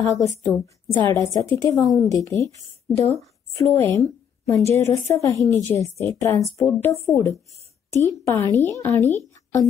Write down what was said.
भाग असतो झाडाचा तिथे वाहून देते. The phloem म्हणजे रसवाहिनी जी असते, transport the food, ती पाणी आणि अन्न.